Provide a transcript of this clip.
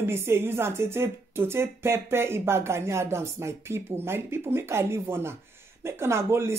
Be say use am to take pepper Iba Gani Adams, my people. My people, make I leave una. Make una go listen.